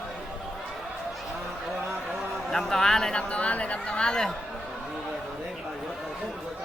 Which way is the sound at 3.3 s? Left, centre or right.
Left.